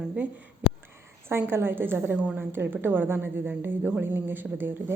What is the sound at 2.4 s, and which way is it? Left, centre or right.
A woman's voice, right.